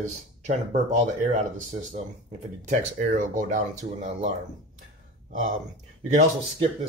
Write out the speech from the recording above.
Is trying to burp all the air out of the system. If it detects air, it'll go down into an alarm. You can also skip this.